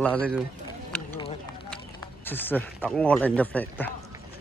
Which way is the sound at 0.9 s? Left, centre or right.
Centre.